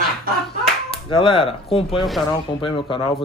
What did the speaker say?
Galera, acompanha o canal, acompanha meu canal. Vou